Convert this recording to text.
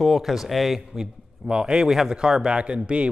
Cool, because A, we have the car back, and B,